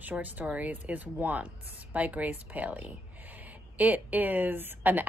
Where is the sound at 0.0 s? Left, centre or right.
Right.